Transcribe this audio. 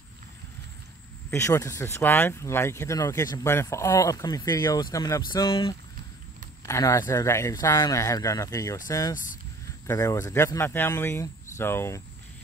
Be sure to subscribe, like, hit the notification button for all upcoming videos coming up soon. I know I said that every time, and I haven't done a video since because there was a death in my family, so.